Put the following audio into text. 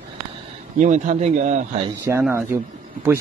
因为它这个海鲜呢就不。